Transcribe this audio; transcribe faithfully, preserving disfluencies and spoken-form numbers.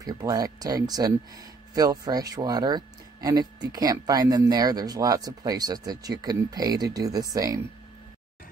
Your black tanks and fill fresh water. And if you can't find them there, there's lots of places that you can pay to do the same.